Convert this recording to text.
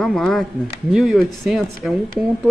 Na máquina, 1800 é 1.8.